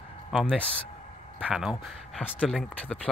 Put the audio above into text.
On this panel has to link to the plug.